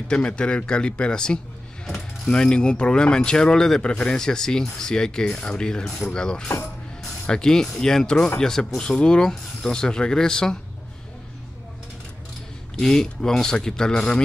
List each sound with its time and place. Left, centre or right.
0.1 s speech: centre
1.9 s mechanisms: centre
2.3 s speech: centre
7.0 s mechanisms: centre
8.4 s speech: centre
12.7 s speech: centre